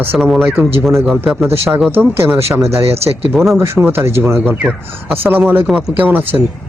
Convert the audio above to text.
আসসালামু আলাইকুম, জীবনের গল্পে আপনাদের স্বাগতম। ক্যামেরার সামনে দাঁড়িয়ে আছে একটি বোন, আমরা শুনবো তার জীবনের গল্প। আসসালামু আলাইকুম আপু, কেমন আছেন?